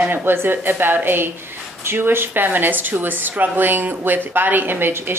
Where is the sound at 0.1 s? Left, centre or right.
Right.